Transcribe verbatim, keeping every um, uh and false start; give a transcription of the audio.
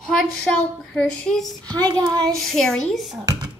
Hard shell Hershey's. Hi guys. Cherries. Oh.